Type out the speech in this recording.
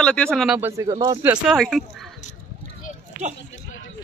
ल त्योसँग नबसेको लड्छु जस्तो लाग्यो।